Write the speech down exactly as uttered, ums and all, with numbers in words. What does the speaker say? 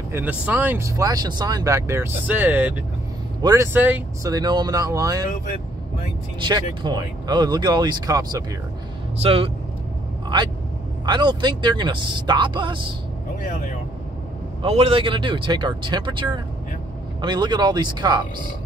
And the sign, flashing sign back there said, what did it say? So they know I'm not lying? COVID nineteen checkpoint. Checkpoint. Oh, look at all these cops up here. So I, I don't think they're gonna stop us. Oh, yeah, they are. Oh, what are they gonna do? Take our temperature? Yeah. I mean, look at all these cops.